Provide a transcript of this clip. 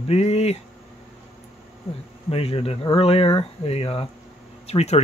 B. I measured it earlier, a 330.